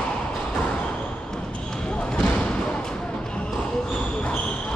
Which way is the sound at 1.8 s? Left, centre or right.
Centre.